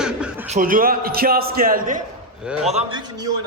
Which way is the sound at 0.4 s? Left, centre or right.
Right.